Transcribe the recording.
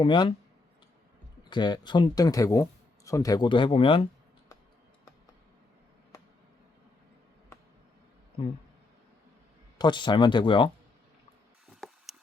보면 이렇게 손등 대고 손 대고도 해보면 터치 잘만 되고요.